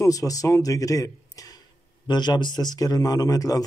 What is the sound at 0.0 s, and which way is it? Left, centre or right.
A man's voice, left.